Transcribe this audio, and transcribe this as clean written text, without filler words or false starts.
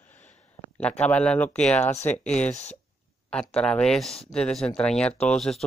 La Cábala lo que hace es, a través de desentrañar todos estos